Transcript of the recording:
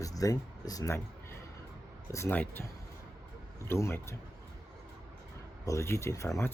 День знань. Знайте, думайте, володійте інформацією.